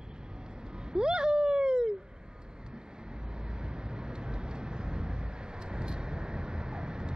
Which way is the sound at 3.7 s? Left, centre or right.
Right.